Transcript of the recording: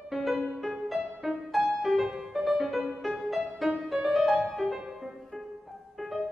(no speech)